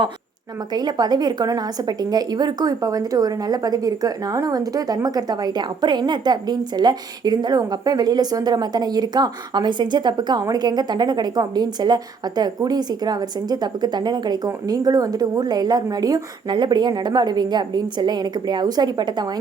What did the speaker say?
நம்ம கையில் பதவி இருக்கணும்னு ஆசைப்பட்டீங்க, இவருக்கும் இப்போ வந்துட்டு ஒரு நல்ல பதவி இருக்குது, நானும் வந்துட்டு தர்மகர்த்தாவாயிட்டேன், அப்புறம் என்ன அத்தை அப்படின்னு சொல்ல, இருந்தாலும் உங்கள் அப்பா வெளியில் சுதந்திரமாக தானே இருக்கான், அவன் செஞ்ச தப்புக்கு அவனுக்கு எங்கே தண்டனை கிடைக்கும் அப்படின்னு சொல்ல, அத்தை கூடிய சீக்கிரம் அவர் செஞ்ச தப்புக்கு தண்டனை கிடைக்கும், நீங்களும் வந்துட்டு ஊரில் எல்லார் முன்னாடியும் நல்லபடியாக நடமாடுவீங்க அப்படின்னு சொல்ல, எனக்கு இப்படி அவுசாரி பட்டத்தை வாங்கி.